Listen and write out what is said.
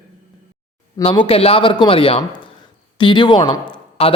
നമുക്കെല്ലാവർക്കും അറിയാം, തിരുവോണം.